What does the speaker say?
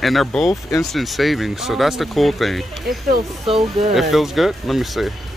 And they're both instant savings, so that's the cool thing. It feels so good. It feels good? Let me see.